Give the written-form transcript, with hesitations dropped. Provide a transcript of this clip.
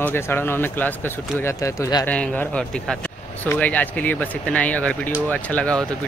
हो गया, 9:30 में क्लास का छुट्टी हो जाता है, तो जा रहे हैं घर और दिखाते हैं। सो गाइस आज के लिए बस इतना ही। अगर वीडियो अच्छा लगा हो तो।